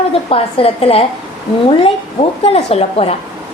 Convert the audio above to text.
பாசுரத்துல முல்லை பூக்களை சொல்ல போறா.